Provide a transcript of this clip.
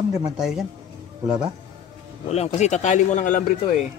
Naman tayo dyan. Wala ba? Wala, kasi tatali mo ng alambre to eh.